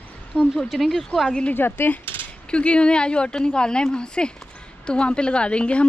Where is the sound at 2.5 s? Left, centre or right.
Left.